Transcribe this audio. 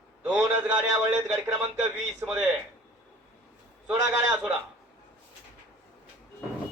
दोनच गाड्या वळलेत गाडी क्रमांक 20 मध्ये. सोडा गाड्या सोडा.